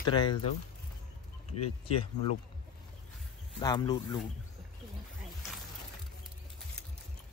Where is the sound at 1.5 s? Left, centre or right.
Left.